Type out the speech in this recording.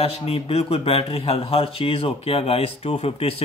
नहीं, बिल्कुल battery health हर चीज़ okay है गाइस। 256।